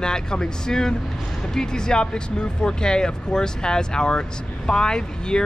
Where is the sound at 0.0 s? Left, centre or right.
Centre.